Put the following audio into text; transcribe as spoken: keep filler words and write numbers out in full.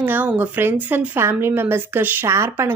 உங்கள் friends and family மெம்பர்ஸ்க்கு share பண்ணுங்கள்.